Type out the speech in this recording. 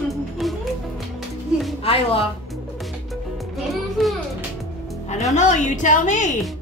Isla. I don't know, you tell me.